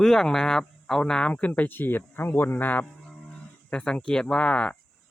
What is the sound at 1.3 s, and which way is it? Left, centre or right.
Speech, left.